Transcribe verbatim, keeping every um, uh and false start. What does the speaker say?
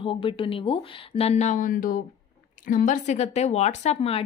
ಹೋಗ್ಬಿಟ್ಟು ನೀವು ನನ್ನ ಒಂದು ನಂಬರ್ ಸಿಗುತ್ತೆ, ವಾಟ್ಸಪ್ ಮಾಡಿ.